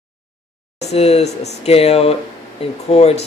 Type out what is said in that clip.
This is a scale in chords.